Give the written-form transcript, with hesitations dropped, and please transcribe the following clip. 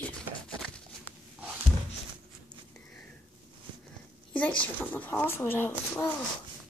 He's actually got the password out as well.